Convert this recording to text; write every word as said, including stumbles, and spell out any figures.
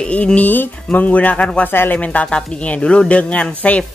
Ini menggunakan kuasa elemental tappingnya dulu dengan save.